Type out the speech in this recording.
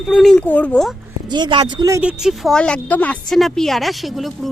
Pruning করব। যে গাছগুলোই দেখছি ফল একদম আসছে না পেয়ারা, সেগুলো।